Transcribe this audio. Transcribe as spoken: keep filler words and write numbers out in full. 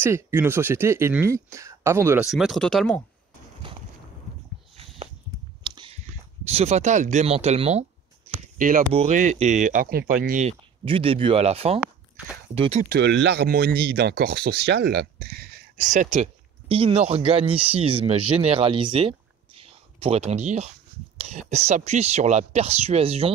Une société ennemie avant de la soumettre totalement. Ce fatal démantèlement, élaboré et accompagné du début à la fin de toute l'harmonie d'un corps social, cet inorganicisme généralisé, pourrait-on dire, s'appuie sur la persuasion.